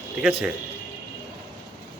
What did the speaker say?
ঠিক আছে।